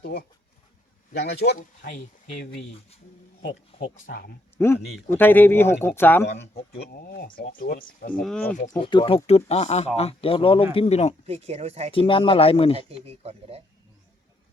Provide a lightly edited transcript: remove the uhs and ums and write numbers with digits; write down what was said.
ตัว อย่างละชุด ไทยเทวี663 อุทัยเทวี663 6 จุด โอ้ 6 จุด 6 จุด6 จุดอ่ะเดี๋ยวรอลงพิมพ์พี่น้อง พี่เขียนอุทัย ทีมงานมาหลายมือนี่ อุทัยเทวีก่อนก็ได้